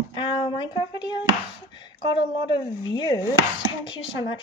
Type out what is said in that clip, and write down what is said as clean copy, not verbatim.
Our Minecraft videos got a lot of views. Thank you so much.